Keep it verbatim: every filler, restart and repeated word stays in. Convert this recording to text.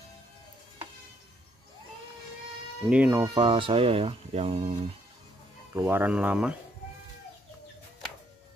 Ini Nova saya ya, yang keluaran lama.